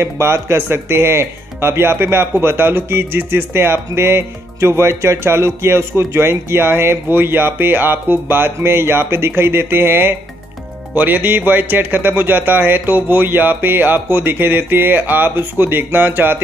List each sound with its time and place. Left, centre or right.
0.0 s a man's voice: right